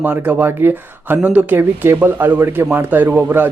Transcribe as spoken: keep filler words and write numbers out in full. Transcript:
ಮಾರ್ಗವಾಗಿ ಹನ್ನೊಂದು KV cable ಅಳವಡಿಕೆ ಮಾಡ್ತಾ ಇರುವವರ.